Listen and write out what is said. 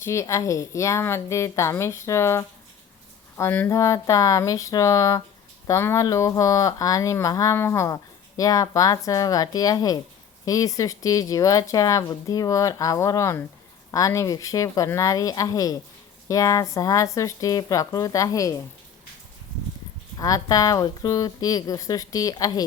आहे. यामध्ये तामिस्र, अंधतामिस्र, तमलोह आणि महामोह या पाच गाठी आहेत. ही सृष्टी जीवाच्या बुद्धीवर आवरण आणि विक्षेप करणारी आहे. या सहा सृष्टी प्राकृत आहे. आता वैकृतिक सृष्टी आहे.